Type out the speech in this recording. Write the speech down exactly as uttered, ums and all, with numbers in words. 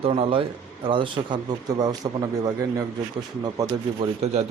মন্ত্রণালয় রাজস্ব খাতভুক্ত ব্যবস্থাপনা বিভাগের নিয়োগযোগ্য শূন্য পদের বিপরীতে।